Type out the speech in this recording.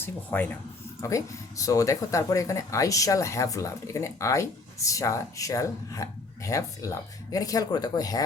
হয় না। ওকে, সো দেখো, তারপরে এখানে I shall have loved, এখানে I shall have loved, এখানে খেয়াল করে দেখো, হ্যাভ।